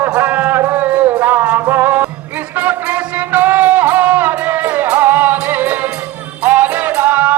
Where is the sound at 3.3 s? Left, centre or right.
Right.